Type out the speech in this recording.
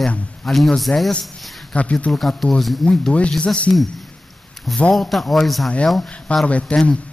Ali em Oséias, capítulo 14, 1 e 2, diz assim: Volta, ó Israel, para o Eterno.